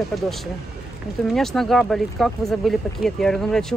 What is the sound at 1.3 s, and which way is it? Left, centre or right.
Speech, centre.